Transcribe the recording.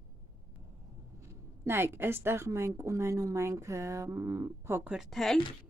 Նայեք, այստեղ մենք ունենում ենք փոքր թել։